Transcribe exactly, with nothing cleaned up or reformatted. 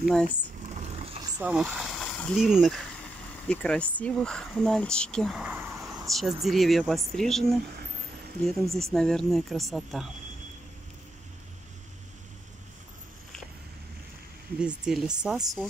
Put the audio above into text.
Одна из самых длинных и красивых в Нальчике. Сейчас деревья пострижены. Летом здесь, наверное, красота. Везде леса, сосны.